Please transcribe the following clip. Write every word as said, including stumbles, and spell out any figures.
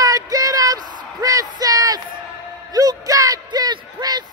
Get up, princess! You got this, princess!